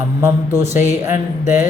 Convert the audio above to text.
അമ്മംതു ശൈഅൻ.